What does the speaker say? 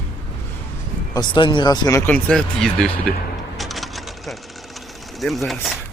Останній раз я на концерт їздив сюди. Так, йдемо зараз.